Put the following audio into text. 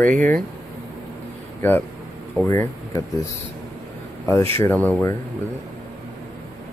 Right here, got over here, got this other shirt I'm gonna wear with it.